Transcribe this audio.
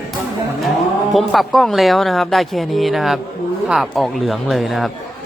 ผมปรับกล้องแล้วนะครับ ได้แค่นี้นะครับ ภาพออกเหลืองเลยนะครับ